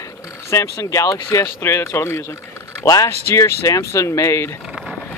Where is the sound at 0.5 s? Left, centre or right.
Left.